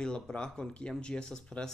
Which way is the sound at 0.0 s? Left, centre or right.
Centre.